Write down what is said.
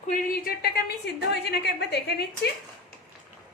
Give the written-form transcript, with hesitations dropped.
খুরির ইঁচড়টাকে আমি সিদ্ধ হয়েছে নাকি একবার দেখে নিচ্ছি।